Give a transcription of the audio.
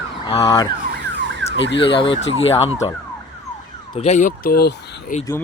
আর এইদিকে যাবে হচ্ছে গিয়ে আমতল। তো যাই হোক, তো এই জমি।